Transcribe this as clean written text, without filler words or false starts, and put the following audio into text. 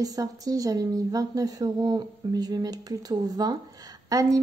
Sortie, j'avais mis 29 €, mais je vais mettre plutôt 20.